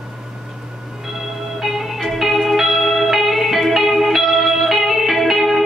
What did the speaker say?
(no speech)